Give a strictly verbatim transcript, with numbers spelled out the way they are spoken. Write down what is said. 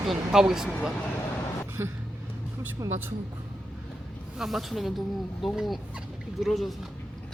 분 가보겠습니다. 삼십 분 맞춰놓고 안 맞춰놓으면 너무 너무 늘어져서.